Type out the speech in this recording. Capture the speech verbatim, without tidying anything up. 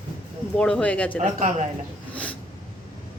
বড় হয়ে গেছে। ওরা কামড়ায় না।